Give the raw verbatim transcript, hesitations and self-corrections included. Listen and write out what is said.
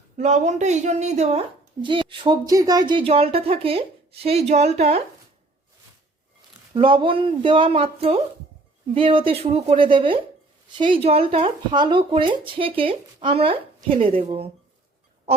লবণটা এই জন্যেই দেওয়া যে সবজির গায়ে যে জলটা থাকে সেই জলটা লবণ দেওয়া মাত্র বেরোতে শুরু করে দেবে। সেই জলটা ভালো করে ছেঁকে আমরা ফেলে দেব।